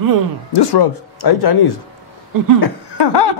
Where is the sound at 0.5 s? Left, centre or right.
Left.